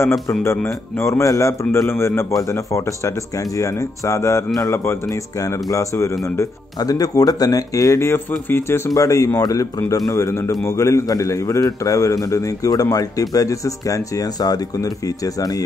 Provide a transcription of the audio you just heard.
പറഞ്ഞ പ്രിന്ററിന് നോർമൽ എല്ലാ പ്രിന്ററിലും വരുന്ന പോലെ തന്നെ ഫോട്ടോസ്റ്റാറ്റ് സ്കാൻ ചെയ്യാൻ സാധാരണ ഉള്ള പോലെ തന്നെ ഈ സ്കാനർ ഗ്ലാസ് വരുന്നുണ്ട്. അതിന്റെ കൂടെ തന്നെ ADF ഫീച്ചേഴ്സും പാടെ ഈ മോഡൽ പ്രിന്ററിന് വരുന്നുണ്ട്. മുകളിൽ കണ്ടില്ലേ, ഇവിടെ ഒരു ട്രേ വരുന്നുണ്ട്. നിങ്ങൾക്ക് ഇവിടെ multi pages scan ചെയ്യാൻ സാധിക്കുന്ന ഒരു ഫീച്ചേഴ്സാണ് ഈ